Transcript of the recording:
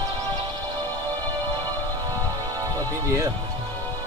Up in the air.